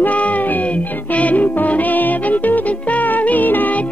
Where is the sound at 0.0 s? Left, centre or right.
Left.